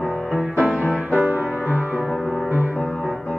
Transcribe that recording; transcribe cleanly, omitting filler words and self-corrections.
(no speech)